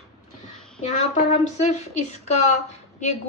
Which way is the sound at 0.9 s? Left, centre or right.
Left.